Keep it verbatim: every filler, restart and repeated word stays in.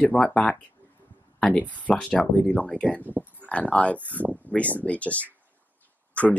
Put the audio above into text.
It right back and it flushed out really long again. And I've recently just pruned